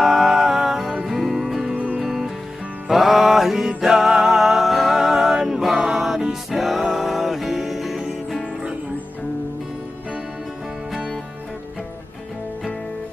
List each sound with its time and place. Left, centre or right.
0.0 s music: centre